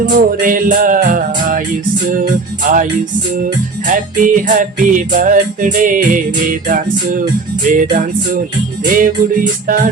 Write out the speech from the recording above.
నూరేళ్ళ ఆయుస్సు ఆయుస్సు. Happy happy birthday Vedansu, Vedansu, నీకు దేవుడు ఇస్తాడు.